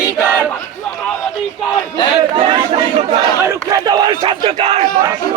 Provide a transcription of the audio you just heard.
আমার অধিকার রুখে দেওয়ার সাধ্যকার।